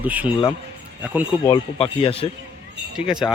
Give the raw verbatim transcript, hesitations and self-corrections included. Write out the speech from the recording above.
শুনলাম। এখন খুব অল্প পাখি আসে, ঠিক আছে।